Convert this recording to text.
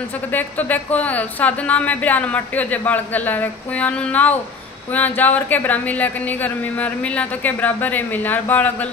सकते। एक तो देखो साधना में बिरान माटी हो जे बालक गेला, कुआं नू नहाओ, कुआं जाओ और के बेरा मिले कि नहीं गर्मी में, और मिले तो के बेरा भरे मिले, और बालक।